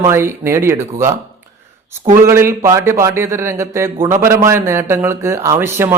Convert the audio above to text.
നേടിയെടുക്കുക, സ്കൂളുകളിൽ പാഠ്യ പാഠ്യേതര രംഗത്തെ ഗുണപരമായ നേട്ടങ്ങൾക്ക് ആവശ്യമായ.